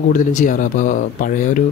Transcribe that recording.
കൂടുതലും ചെയ്യാറ്. അപ്പോൾ പഴയൊരു.